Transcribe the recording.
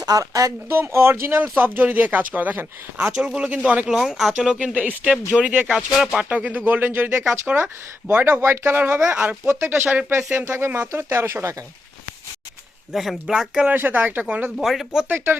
আর একদম original soft জরি দিয়ে কাজ করা। দেখেন আঁচলগুলো কিন্তু অনেক লং, আঁচলও কিন্তু স্টেপ জরি দিয়ে কাজ করা, পাটটাও কিন্তু গোল্ডেন জরি দিয়ে কাজ করা, বডিটা হোয়াইট কালার হবে। আর প্রত্যেকটা শাড়ির প্রাইস সেম থাকবে মাত্র 1300 টাকায়। দেখেন ব্ল্যাক কালারের সাথে আরেকটা কন্ট্রাস্ট, বডিটা প্রত্যেকটার।